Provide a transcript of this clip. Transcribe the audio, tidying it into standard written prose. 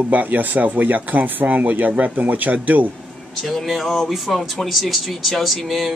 About yourself, where y'all come from, what y'all reppin', what y'all do. Chillin', man. We from 26th Street, Chelsea, man.